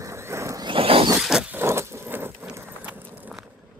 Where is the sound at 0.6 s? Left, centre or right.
Right.